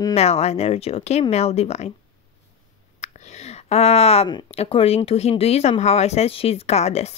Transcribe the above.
Male energy, okay, male divine. According to Hinduism, how I said, she's goddess.